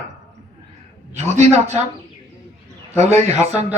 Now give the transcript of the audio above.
যদি না চান তাহলে এই হাসান।